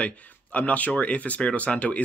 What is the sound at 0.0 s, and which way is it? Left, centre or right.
Speech, left.